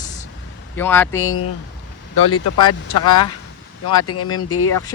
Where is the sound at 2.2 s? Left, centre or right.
Left.